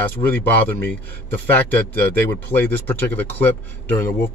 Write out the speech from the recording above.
Really bothered me. The fact that they would play this particular clip during the Wolf.